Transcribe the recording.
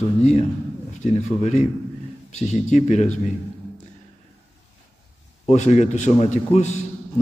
Αυτή είναι φοβερή ψυχική πειρασμή. Όσο για τους σωματικούς,